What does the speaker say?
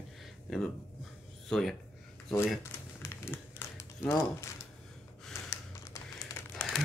So yeah. No.